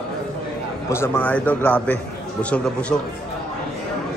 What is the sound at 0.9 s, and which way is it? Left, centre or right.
A man's voice, centre.